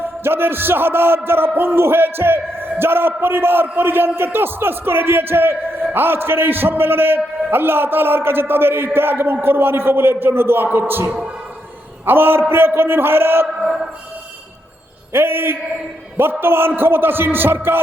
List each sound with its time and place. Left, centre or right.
0.0 s a man's voice: right
13.6 s a sound: centre
15.1 s a man's voice: right